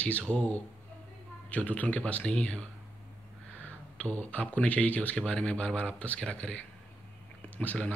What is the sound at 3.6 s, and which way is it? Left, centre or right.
Speech, left.